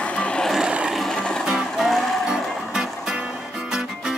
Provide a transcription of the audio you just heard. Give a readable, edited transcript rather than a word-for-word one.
(no speech)